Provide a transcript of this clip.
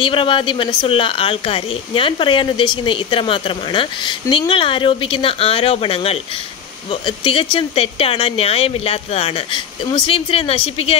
തീവ്രവാദി മനസ്സുള്ള ആൾക്കാരെ ഞാൻ പറയാൻ ഉദ്ദേശിക്കുന്നത് ഇത്രമാത്രമാണ്. നിങ്ങൾ ആരോപിക്കുന്ന ആരോപണങ്ങൾ തികച്ചും തെറ്റാണ്, ന്യായമില്ലാത്തതാണ്. മുസ്ലിംസിനെ നശിപ്പിക്കുക.